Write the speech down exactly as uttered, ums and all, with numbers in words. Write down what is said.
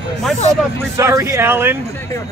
Mine fell down three. Sorry, Alan.